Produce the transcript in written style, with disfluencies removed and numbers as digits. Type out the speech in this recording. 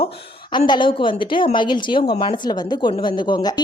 அந்த அளவுக்கு வந்துட்டு மகிழ்ச்சியை உங்கள் மனசில் வந்து கொண்டு வந்துக்கோங்க.